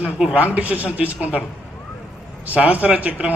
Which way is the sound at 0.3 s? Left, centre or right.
Right.